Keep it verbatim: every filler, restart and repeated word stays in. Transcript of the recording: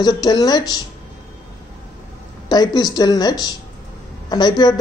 Is a telnet, type is telnet, and I P address.